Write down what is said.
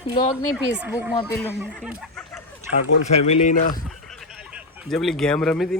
Blog નહીં, ફેસબુકમાં પેલું મૂક્યું. ઠાકોર ફેમિલીના જે પેલી ગેમ રમી હતી.